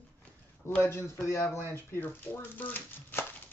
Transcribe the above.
Legends for the Avalanche, Peter Forsberg.